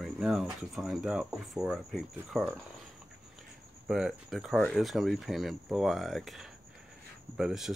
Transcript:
Right now to find out before I paint the car. But the car is going to be painted black, but it's just